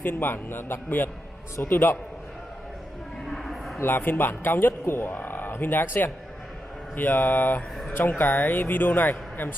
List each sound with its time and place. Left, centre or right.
0.0 s speech: left
3.3 s a sound: centre
3.8 s speech: left